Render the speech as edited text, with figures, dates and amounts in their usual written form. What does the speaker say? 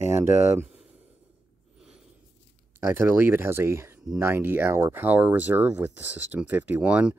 And I believe it has a 90-hour power reserve with the Sistem 51.